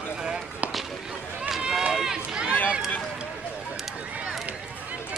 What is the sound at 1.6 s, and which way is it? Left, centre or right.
Run, centre.